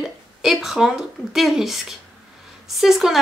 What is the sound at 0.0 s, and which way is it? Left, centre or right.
Speech, centre.